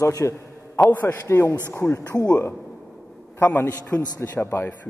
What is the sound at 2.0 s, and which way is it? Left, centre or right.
Speech, left.